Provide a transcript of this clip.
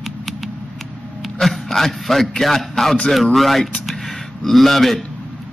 I forgot how to write. Love it.